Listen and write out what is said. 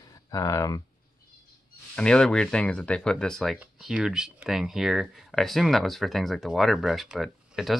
And the other weird thing is that they put this like huge thing here. I assume that was for things like the water brush, but it doesn't.